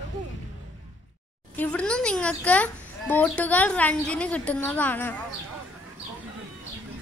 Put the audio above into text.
ഇവിടുന്ന് നിങ്ങൾക്ക് ബോട്ടുകൾ റെന്റിന് കിട്ടുന്നതാണ്.